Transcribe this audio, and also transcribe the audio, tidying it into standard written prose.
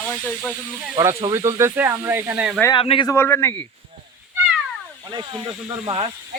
ওরা ছবি তুলতেছে, আমরা এখানে। ভাই, আপনি কিছু বলবেন নাকি? অনেক সুন্দর সুন্দর মাছ।